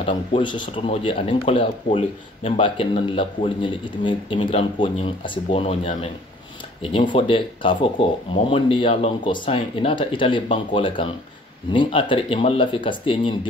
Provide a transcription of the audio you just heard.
Ɲaataŋ kuwolu si soto noo jee aniŋ koleyaa kuwolu meŋ be a kendandi la kuwolu ɲiŋ, immigrant kuwo ɲiŋ a si bo noo ɲaameŋ. I ye ɲiŋ fo de ka a fo ko moo moo niŋ i ye a loŋ ko saayiŋ i naata Italy bankoo le kaŋ, niŋ a tara i maŋ lafi ka stay ɲiŋ